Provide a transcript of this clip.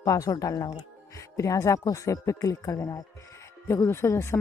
Password डालना होगा। फिर यहाँ से आपको सेव पे क्लिक कर देना है। देखो दोस्तों, जैसे।